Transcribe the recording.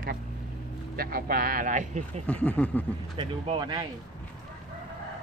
ครับ จะเอาปลาอะไร จะดูบ่อได้